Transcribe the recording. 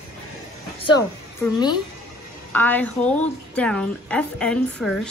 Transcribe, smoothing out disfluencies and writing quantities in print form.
So for me, I hold down FN first.